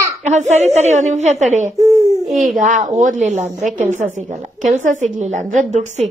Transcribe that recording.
ಸರಿ ತಡಿ, ಒಂದ್ ನಿಮಿಷ ತಡಿ. ಈಗ ಓದ್ಲಿಲ್ಲ ಅಂದ್ರೆ ಕೆಲ್ಸ ಸಿಗಲ್ಲ, ಕೆಲ್ಸ ಸಿಗ್ಲಿಲ್ಲ ಅಂದ್ರೆ ದುಡ್ಡು.